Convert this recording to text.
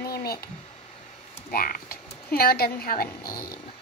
Name it that. No, it doesn't have a name.